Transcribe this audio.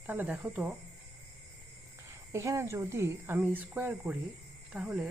তাহলে দেখো তো, এখানে যদি আমি স্কোয়ার করি তাহলে